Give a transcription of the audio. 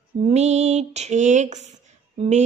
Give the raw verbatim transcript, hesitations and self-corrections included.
Meat, eggs.